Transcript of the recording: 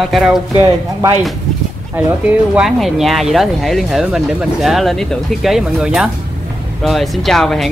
Karaoke, quán bay hay là bất cứ quán hay nhà gì đó thì hãy liên hệ với mình để mình sẽ lên ý tưởng thiết kế cho mọi người nhé. Rồi, xin chào và hẹn.